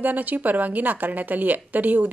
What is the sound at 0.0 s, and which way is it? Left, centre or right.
A woman's voice, right.